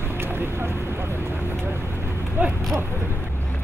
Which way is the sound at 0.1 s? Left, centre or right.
Right.